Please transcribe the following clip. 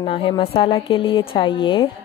है। मसाला के लिए चाहिए।